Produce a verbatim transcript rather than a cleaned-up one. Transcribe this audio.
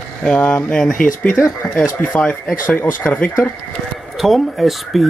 Um, and here's Peter, S P five X-ray Oscar Victor, Tom, S P.